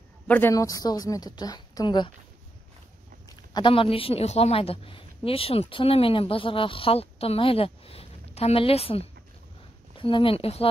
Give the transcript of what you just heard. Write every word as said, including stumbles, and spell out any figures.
Бірден отыз тоғыз минут өтті түнгі. Адамдар не үшін ұйықтамайды? Не үшін түніменен базарға халықты мейлі тәмілесін, түнімен ұйықтап.